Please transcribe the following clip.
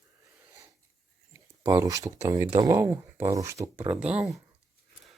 Пару штук там віддавав, пару штук продав.